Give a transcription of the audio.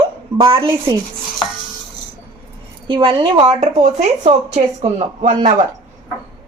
Barley seeds. ఇవన్నీ water పోసి soak చేసుకుందాం 1 అవర్.